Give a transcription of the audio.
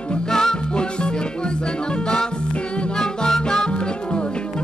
Por cá, pois se a coisa não dá, se não dá, dá para torto.